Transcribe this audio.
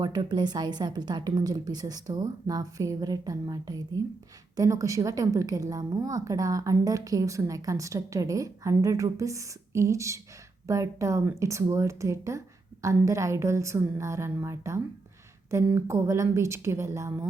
Water plus ice Apple తాటి ముంజల పీసెస్తో నా favourite అనమాట ఇది. Then ఒక శివ టెంపుల్కి వెళ్ళాము. అక్కడ అండర్ కేవ్స్ ఉన్నాయి, కన్స్ట్రక్టెడే. 100 rupees each, but it's worth it. అందరు ఐడల్స్ ఉన్నారనమాట. Then Kovalam బీచ్కి వెళ్ళాము.